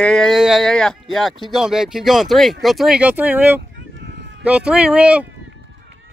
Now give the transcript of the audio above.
Yeah. Keep going, babe. Keep going. Three. Go three. Go three, Rue. Go three, Rue.